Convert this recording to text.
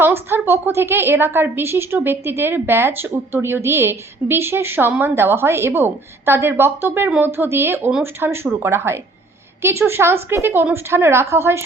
সংস্থার পক্ষ থেকে এলাকার বিশিষ্ট ব্যক্তিদের ব্যাচ উত্তরীয় দিয়ে বিশেষ সম্মান দেওয়া হয় এবং তাদের বক্তব্যের মধ্য দিয়ে অনুষ্ঠান শুরু করা হয়। কিছু সাংস্কৃতিক অনুষ্ঠান রাখা হয়।